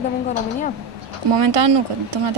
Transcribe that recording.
De muncă în România? Momentan nu, că tocmai.